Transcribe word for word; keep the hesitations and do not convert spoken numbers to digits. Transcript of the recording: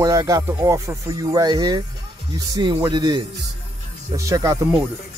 What I got to offer for you right here, you seeing what it is. Let's check out the motor.